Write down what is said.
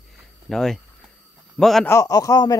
ເນາະເອີຍ. ເບິ່ງອັນ ເອົາເຂົ້າໃຫ້ແມ່